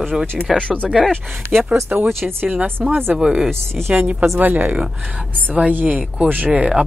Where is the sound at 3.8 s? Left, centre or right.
Right.